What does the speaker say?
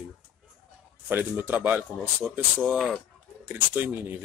Falei do meu trabalho, como eu sou, a pessoa acreditou em mim, né?